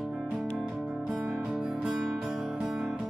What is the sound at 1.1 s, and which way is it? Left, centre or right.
Music, right.